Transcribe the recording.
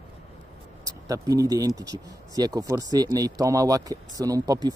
Tappini identici. Sì, ecco, forse nei Tomahawk sono un po' più